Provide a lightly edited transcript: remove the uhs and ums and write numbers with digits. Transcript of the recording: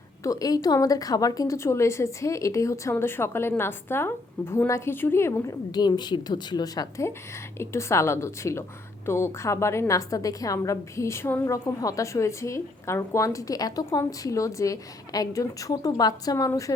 তো এই তো আমাদের খাবার কিন্তু চলে এসেছে। এটাই হচ্ছে আমাদের সকালের নাস্তা, ভুনা খিচুড়ি এবং ডিম সিদ্ধ ছিল, সাথে একটু সালাদও ছিল। তো খাবারের নাস্তা দেখে আমরা ভীষণ রকম হতাশ হয়েছি, কারণ কোয়ান্টিটি এত কম ছিল যে একজন ছোট বাচ্চা মানুষের।